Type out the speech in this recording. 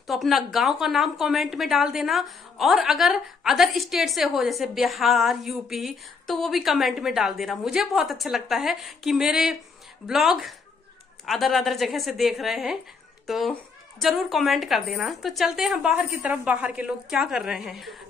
तो अपना गांव का नाम कमेंट में डाल देना, और अगर अदर स्टेट से हो जैसे बिहार, यूपी, तो वो भी कमेंट में डाल देना। मुझे बहुत अच्छा लगता है कि मेरे blog other other जगह से देख रहे हैं, तो जरूर कमेंट कर देना। तो चलते हैं बाहर की तरफ, बाहर के लोग क्या कर रहे हैं।